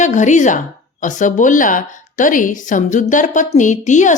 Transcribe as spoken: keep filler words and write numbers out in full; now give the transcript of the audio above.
घरी जा असं बोलला तरी समजूतदार पत्नी ती.